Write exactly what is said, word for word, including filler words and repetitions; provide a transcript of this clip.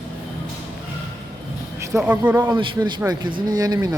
İşte Agora Alışveriş Merkezi'nin yeni binası.